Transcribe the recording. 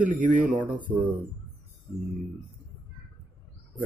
Will give you a lot of.